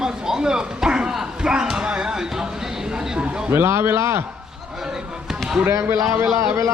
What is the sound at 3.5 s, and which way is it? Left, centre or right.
Speech, right.